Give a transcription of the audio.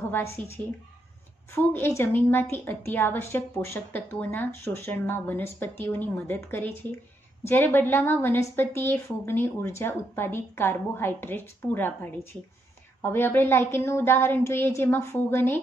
સહવાસી છે. ફૂગ એ જમીનમાંથી અતિ આવશ્યક પોષક તત્વોના શોષણમાં વનસ્પતિઓની મદદ કરે છે, જ્યારે બદલામાં વનસ્પતિ એ ફૂગને ઉર્જા ઉત્પાદિત કાર્બોહાઈડ્રેટ્સ પૂરા પાડે છે. હવે આપણે લાઇકેનનું ઉદાહરણ જોઈએ, જેમાં ફૂગ અને